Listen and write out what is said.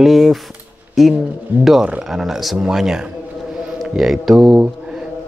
Live indoor anak-anak semuanya, yaitu.